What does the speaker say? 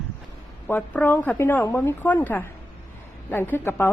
ปลอดโปร่งค่ะพี่น้องบ่มีคนค่ะ นั่นคือกระเป๋า